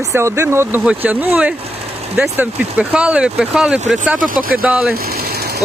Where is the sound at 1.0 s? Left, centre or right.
Right.